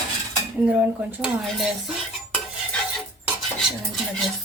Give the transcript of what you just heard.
ఇందులో కొంచెం ఆయిల్ వేసి.